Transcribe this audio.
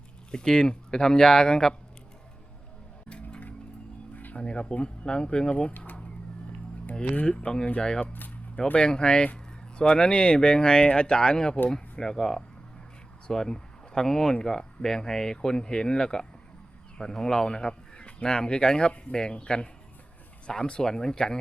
ไปกินไปทำยากันครับ อันนี้ครับผมรังผึ้งครับผม นี่รังใหญ่ๆครับ เดี๋ยวแบ่งให้ส่วนนั้นนี่แบ่งให้อาจารย์ครับผม แล้วก็ ส่วนทางโน้นก็แบ่งให้คนเห็นแล้วก็ ส่วนของเรานะครับน้ำคือกันครับ แบ่งกัน สามส่วนเหมือนกัน